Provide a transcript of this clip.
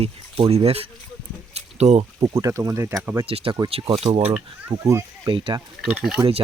পরিবেশ। তো পুকুরটা তোমাদের দেখাবার চেষ্টা করছি কত বড় পুকুর এইটা। তো পুকুরে।